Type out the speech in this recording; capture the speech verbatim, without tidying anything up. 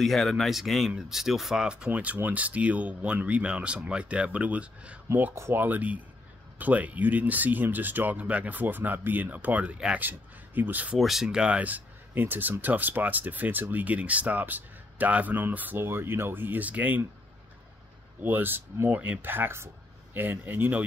Had a nice game. Still five points, one steal, one rebound or something like that. But it was more quality play. You didn't see him just jogging back and forth, not being a part of the action. He was forcing guys into some tough spots defensively, getting stops, diving on the floor. You know, he, his game was more impactful. And, and you know,